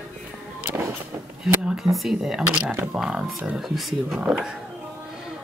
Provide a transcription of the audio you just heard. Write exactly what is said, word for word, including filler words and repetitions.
If y'all can see that, I'm looking at the blonde, so if you see the blonde.